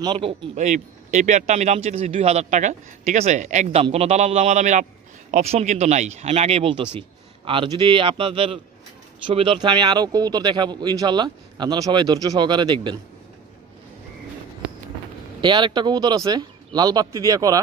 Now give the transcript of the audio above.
এই পেয়ারটা আমি দাম চাইতেছি 2000 টাকা, ঠিক আছে, একদম কোনো দামাদামির অপশন কিন্তু নাই, আমি আগেই বলতেছি। আর যদি আপনাদের ছবি দর্থে আমি আরও কবুতর দেখাবো ইনশাল্লাহ, আপনারা সবাই ধৈর্য সহকারে দেখবেন। এই আরেকটা কবুতর আছে লাল বাত্তি দিয়ে করা।